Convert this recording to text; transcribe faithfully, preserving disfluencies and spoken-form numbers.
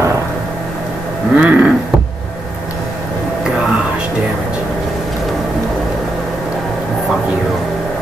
Mm. Gosh, damn it. Fuck you.